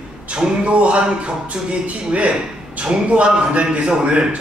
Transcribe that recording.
정도한 격투기 TV의 정도한 관장님께서 오늘.